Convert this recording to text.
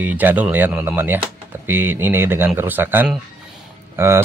Jadul ya teman-teman ya. Tapi ini dengan kerusakan.